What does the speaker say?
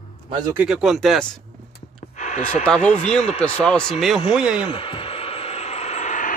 Mas o que que acontece? Eu só tava ouvindo o pessoal assim, meio ruim ainda.